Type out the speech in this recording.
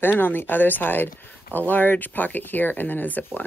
Then on the other side, a large pocket here and then a zip one.